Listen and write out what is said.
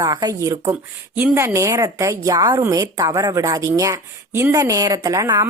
இருக்கும். இந்த நேரத்தை யாருமே தவற விடாதீங்க. இந்த நேரத்துல நாம